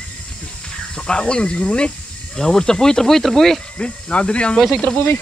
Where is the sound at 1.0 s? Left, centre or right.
Left.